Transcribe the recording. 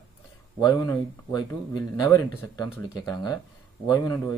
Y1 Y2 will never இன்டர்செக்டான்னு சொல்லி கேட்குறாங்க. Y1 and Y.